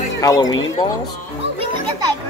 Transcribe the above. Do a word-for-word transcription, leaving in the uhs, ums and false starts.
Halloween balls? Oh, we could get that.